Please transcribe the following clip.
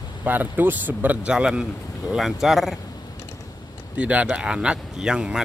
Partus berjalan lancar, tidak ada anak yang mati.